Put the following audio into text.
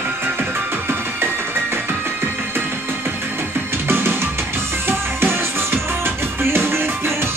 What once was young and filled with passion.